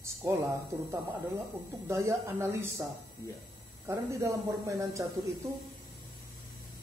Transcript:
Sekolah terutama adalah untuk daya analisa. Iya. Karena di dalam permainan catur itu.